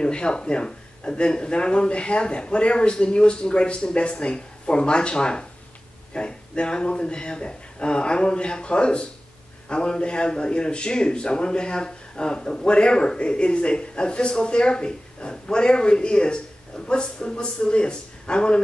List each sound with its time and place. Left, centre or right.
0.0 s a man's voice: left